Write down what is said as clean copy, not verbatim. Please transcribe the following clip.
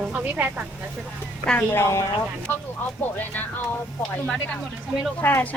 เอาพี่แพรสั่งแล้วใช่ไหม สั่งแล้ว เอาหนูเอาโปะเลยนะ เอาปล่อย มาด้วยกันหมดเลยใช่ไหมลูก ใช่